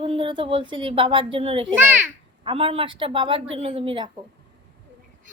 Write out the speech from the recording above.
বন্ধুরা তো বলছিলি বাবার জন্য রেখে দাও, আমার মাছটা বাবার জন্য তুমি রাখো।